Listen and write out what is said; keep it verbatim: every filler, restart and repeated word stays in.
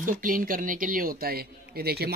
इसको क्लीन करने के लिए होता है। ये देखिए।